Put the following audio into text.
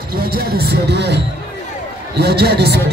Yɛgye adesrɛdeɛ. Yɛgye adesrɛdeɛ.